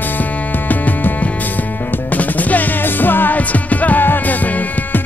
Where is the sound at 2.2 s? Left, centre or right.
Left.